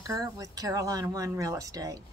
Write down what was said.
With Carolina One Real Estate.